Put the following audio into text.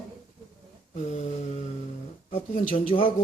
앞부분 전주하고.